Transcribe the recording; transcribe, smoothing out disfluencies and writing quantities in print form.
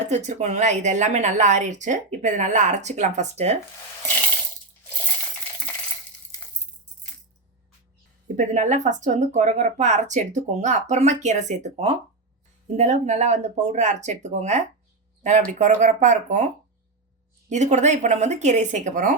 வறுத்து வச்சுருக்கோங்களா, இது எல்லாமே நல்லா ஆறிடுச்சு. இப்போ இதை நல்லா அரைச்சிக்கலாம் ஃபஸ்ட்டு. இப்போ இது நல்லா ஃபஸ்ட்டு வந்து கொரகொரப்பாக அரைச்சி எடுத்துக்கோங்க. அப்புறமா கீரை சேர்த்துக்கோம். இந்த அளவுக்கு நல்லா வந்து பவுடரை அரைச்சி எடுத்துக்கோங்க. நல்லா அப்படி கொரகொரப்பாக இருக்கும். இது கூட தான் இப்போ நம்ம வந்து கீரையை சேர்க்க போகிறோம்.